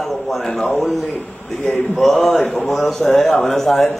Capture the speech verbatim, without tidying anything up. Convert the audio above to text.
Con One and Only, D J Boy, ¿cómo no se deja? Mira esa gente.